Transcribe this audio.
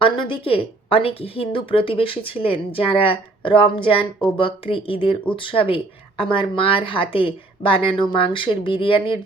অন্যদিকে অনেক হিন্দু প্রতিবেশী ছিলেন যাঁরা রমজান ও বকরি ঈদের উৎসবে আমার মার হাতে বানানো মাংসের বিরিয়ানির।